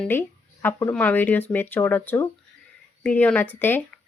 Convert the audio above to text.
అప్పుడు మా వీడియోస్ మీరు చూడొచ్చు. వీడియో నచ్చితే.